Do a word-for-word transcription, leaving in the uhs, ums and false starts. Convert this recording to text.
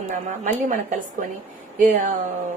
మళ్ళీ మనం కలుసుకొని ఏ, ఆ,